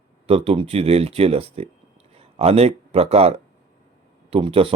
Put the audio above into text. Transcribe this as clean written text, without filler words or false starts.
तर तुमची रेलचेल असते. अनेक प्रकार तुमच्या.